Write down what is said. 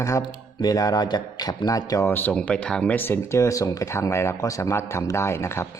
นะครับ เวลาเราจะแคปหน้าจอส่งไปทาง Messenger ส่งไปทางอะไรเราก็สามารถทำได้นะครับ